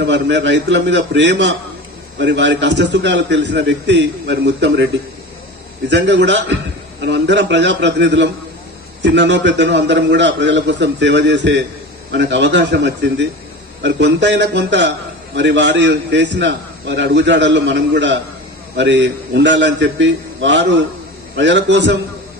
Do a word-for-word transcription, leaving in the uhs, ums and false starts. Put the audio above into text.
వారి మీద రైతుల మీద ప్రేమ, మరి వారి కష్ట సుఖాలు తెలిసిన వ్యక్తి మరి ముత్యం రెడ్డి. నిజంగా కూడా మనం అందరం ప్రజాప్రతినిధులం, చిన్ననో పెద్దనో అందరం కూడా ప్రజల కోసం సేవ చేసే మనకు అవకాశం వచ్చింది. మరి కొంతైనా కొంత మరి వారి చేసిన వారి అడుగుజాడల్లో మనం కూడా మరి ఉండాలని చెప్పి వారు ప్రజల కోసం.